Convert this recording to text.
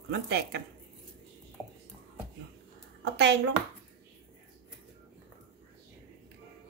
มันแตกกั๋น เอาแตงลง